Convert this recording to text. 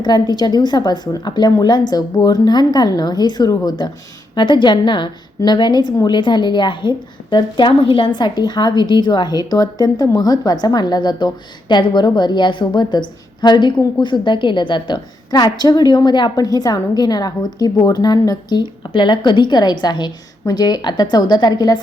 संक्रांतीच्या दिवसापासून आपल्या मुलांचं बोरन्हाण घालणं हे सुरू होतं. आता ज्यांना नव्यानेच मुले झालेली आहेत तर त्या महिलांसाठी हा विधी जो आहे तो अत्यंत महत्त्वाचा मानला जातो. त्याचबरोबर यासोबतच हळदी कुंकूसुद्धा केलं जातं. तर आजच्या व्हिडिओमध्ये आपण हे जाणून घेणार आहोत की बोरन्हाण नक्की आपल्याला कधी करायचं आहे. म्हणजे आता 14 तारखेला.